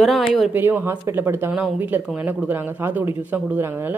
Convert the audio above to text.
ஜுரம் ஆகி ஒரு பெரியவங்க ஹாஸ்பிட்டலில் படுத்தாங்கன்னா அவங்க வீட்டில் இருக்கவங்க என்ன கொடுக்குறாங்க? சாத்துக்குடி ஜூஸ் தான் கொடுக்குறாங்க. அதனால.